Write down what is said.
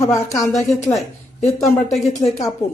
हा कांदा घेतलाय, हे टमाटा घेतलाय कापून.